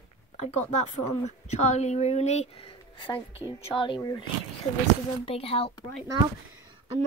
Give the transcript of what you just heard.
I got that from Charlie Rooney. Thank you, Charlie Rooney, because this is a big help right now. And